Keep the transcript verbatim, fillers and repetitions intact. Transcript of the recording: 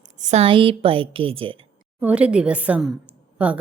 Sai package. ഒരു ദിവസം.